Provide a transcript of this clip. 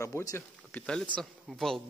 Работе капиталица, вал.